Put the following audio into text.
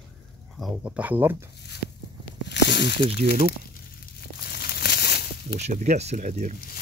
ها هو طاح الأرض، الإنتاج ديالو وشاد كاع السلعة ديالو.